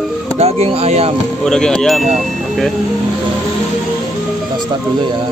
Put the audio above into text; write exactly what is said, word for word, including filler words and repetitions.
Daging ayam. Oh, daging ayam. Ya. Oke. Kita start dulu ya.